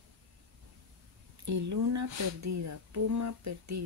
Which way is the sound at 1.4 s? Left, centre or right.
Right.